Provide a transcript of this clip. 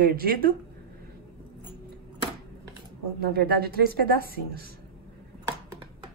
Perdido. Na verdade, três pedacinhos.